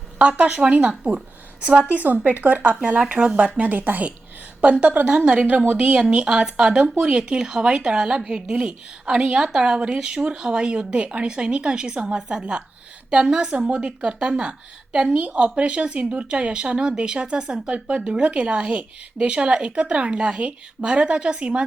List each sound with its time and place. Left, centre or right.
0.2 s speech: right
3.6 s speech: right
5.0 s speech: centre